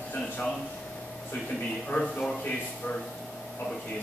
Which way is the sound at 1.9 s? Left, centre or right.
Left.